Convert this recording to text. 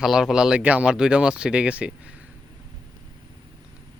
হালার ফালার লাগে আমার দুইটা মাছ ছিঁড়ে গেছে।